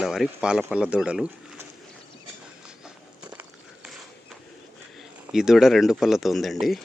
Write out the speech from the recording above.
వారి పాలపల్ల దూడలు. ఈ దూడ రెండు పళ్ళతో ఉందండి.